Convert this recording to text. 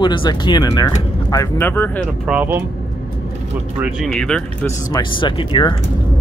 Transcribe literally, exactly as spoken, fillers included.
As I can in there. I've never had a problem with bridging either. This is my second year.